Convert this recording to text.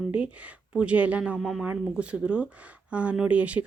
ಪೂಜೆ ಎಲ್ಲ ನಮ್ಮಮ್ಮ ಮಾಡಿ ಮುಗಿಸಿದ್ರು. ನೋಡಿ ಯಶಿಕಾ.